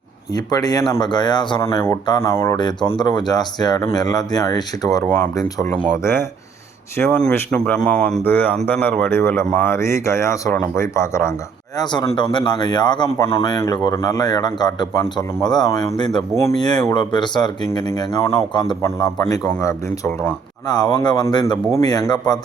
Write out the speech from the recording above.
இப்படியே நம்ம கயாசுரனை விட்டால் நம்மளுடைய தொந்தரவு ஜாஸ்தியாகிடும், எல்லாத்தையும் அழிச்சிட்டு வருவான் அப்படின்னு சொல்லும்போது சிவன், விஷ்ணு, பிரம்மா வந்து அந்தணர் வடிவில் மாறி கயாசுரனை போய் பார்க்குறாங்க. கயாசுரன்ட்ட வந்து நாங்கள் யாகம் பண்ணணும், எங்களுக்கு ஒரு நல்ல இடம் காட்டுப்பான்னு சொல்லும்போது அவன் வந்து இந்த பூமியே இவ்வளோ பெருசாக இருக்கீங்க, நீங்கள் எங்கே வேணால் உட்காந்து பண்ணலாம், பண்ணிக்கோங்க அப்படின்னு சொல்கிறான். ஆனால் அவங்க வந்து இந்த பூமி எங்கே பார்த்தாலும்